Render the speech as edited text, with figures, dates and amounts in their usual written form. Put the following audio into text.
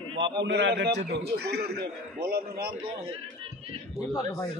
બાપુને રાગત છે તો. બોલરનું નામ કોણ છે? દીપકભાઈ.